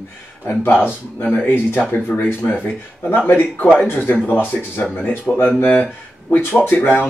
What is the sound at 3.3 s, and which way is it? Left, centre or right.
Speech, left.